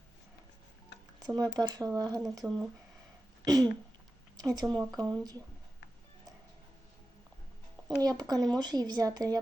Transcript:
Це моя перша лега на цьому аккаунті. Ну, я поки не можу її взяти. Я